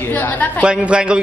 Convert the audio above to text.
Phương Anh có.